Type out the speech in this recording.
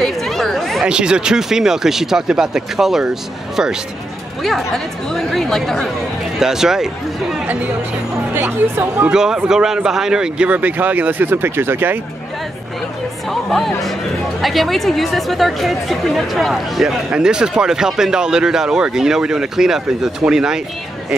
Safety first. And she's a true female because she talked about the colors first. Well, yeah, and it's blue and green like the earth. That's right. And the ocean. Thank you so much. We'll go around and behind her and give her a big hug and let's get some pictures, okay? Yes, thank you so much. I can't wait to use this with our kids to clean up trash. Yeah, and this is part of helpendalllitter.org. And you know we're doing a cleanup in the 29th.